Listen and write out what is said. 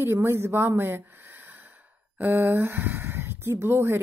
Ми з вами, ті блогери,